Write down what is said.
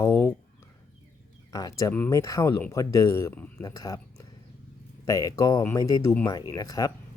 อาจจะไม่เท่าหลวงพ่อเดิมนะครับ แต่ก็ไม่ได้ดูใหม่นะครับ